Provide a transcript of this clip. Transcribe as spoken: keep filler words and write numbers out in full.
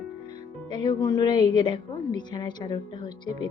যাই হোক বন্ধুরা, এই যে দেখো বিছানার চাদরটা হচ্ছে।